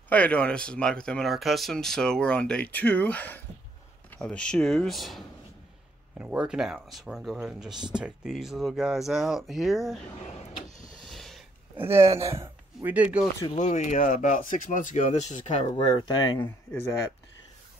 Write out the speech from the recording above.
How you doing? This is Mike with M&R Customs. So we're on day 2 of the shoes and working out. So we're gonna go ahead and just take these little guys out here. And then we did go to Louis about 6 months ago. And this is kind of a rare thing, is that